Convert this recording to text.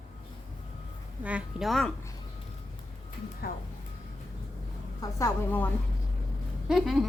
มาพี่น้อง กินข้าว ข้าวเช้าแม่มอน